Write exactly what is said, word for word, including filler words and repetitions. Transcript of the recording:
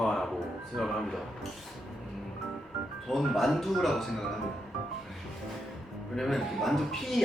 라고 생각을 합니다. 음, 저는 만두라고 생각을 합니다. 왜냐면 그 만두 피.